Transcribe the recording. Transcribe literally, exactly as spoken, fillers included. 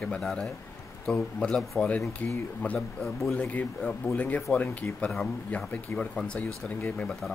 बना रहे हैं। तो मतलब फॉरेन की, मतलब बोलने की बोलेंगे फॉरेन की, पर हम यहाँ पे कीवर्ड कौन सा यूज़ करेंगे मैं बता रहा हूँ।